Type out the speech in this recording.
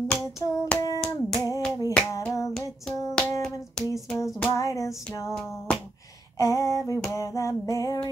Little lamb, Mary had a little lamb, and his fleece was white as snow. Everywhere that Mary